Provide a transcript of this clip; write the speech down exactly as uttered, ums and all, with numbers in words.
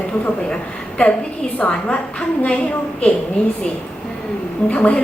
ทั่วๆไปแล้วแต่วิธีสอนว่าทำไงให้ลูกเก่งนี่สิ อืม มึงทำไงให้